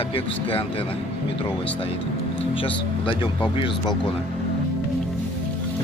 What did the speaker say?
Апековская антенна метровая стоит. Сейчас подойдем поближе с балкона.